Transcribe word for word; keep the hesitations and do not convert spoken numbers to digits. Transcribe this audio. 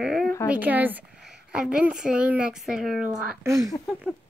How do you Because I've been sitting next to her a lot.